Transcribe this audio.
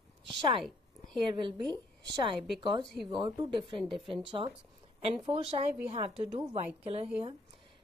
Shy. Here will be shy because he wore two different, different socks. And for shy we have to do white color here.